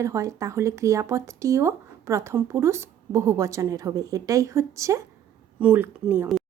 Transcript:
হয়, তাহলে ক্রিয়াপদটিও প্রথম পুরুষ বহুবচনের হবে। এটাই হচ্ছে মূল নিয়ম।